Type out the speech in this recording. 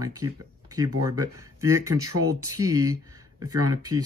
My keyboard, but if you hit Control T, if you're on a PC,